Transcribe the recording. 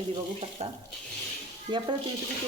बघू शकता. या पद्धतीने तुम्ही.